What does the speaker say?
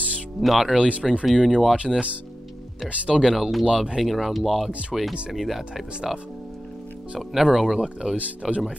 Not early spring for you and you're watching this, they're still gonna love hanging around logs, twigs, any of that type of stuff. So never overlook those. Those are my